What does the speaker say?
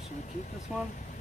Should we keep this one?